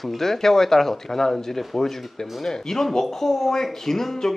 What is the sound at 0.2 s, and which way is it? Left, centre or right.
Speech, centre.